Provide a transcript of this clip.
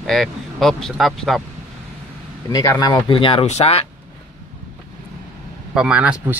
Hop, stop, stop. Ini karena mobilnya rusak, pemanas bus.